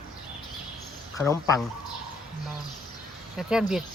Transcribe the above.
ขนมปัง บ่กระแซนด์วิช